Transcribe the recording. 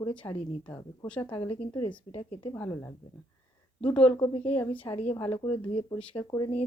করে ছাড়িয়ে নিতে হবে। খোসা থাকলে কিন্তু রেসিপিটা খেতে ভালো লাগবে না। দুটো ওলকপিকেই আমি ছাড়িয়ে ভালো করে ধুয়ে পরিষ্কার করে নিয়ে।